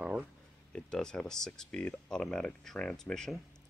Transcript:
It does have a 6-speed automatic transmission.